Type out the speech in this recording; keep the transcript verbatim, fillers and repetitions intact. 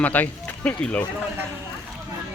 Matay. Ilaw.